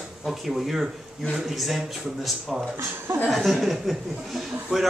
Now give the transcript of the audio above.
Okay, well you're exempt from this part. Where